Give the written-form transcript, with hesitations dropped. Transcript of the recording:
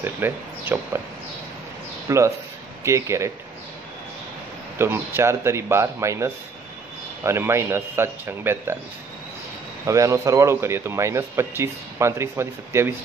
એટલે 54, પ્લસ કે કેરેટ. તો ચાર તરી 12, માઇનસ અને માઇનસ, સાત છંગ 42. હવે આનો સરવાળો કરીએ તો માઇનસ 25, 35માંથી 27.